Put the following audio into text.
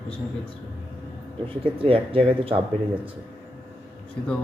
Patient x-ray. তো সেক্ষেত্রে এক জায়গায় তো চাপ বেড়ে যাচ্ছে। সে তো।